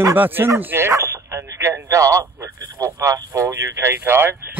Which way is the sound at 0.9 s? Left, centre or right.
Right.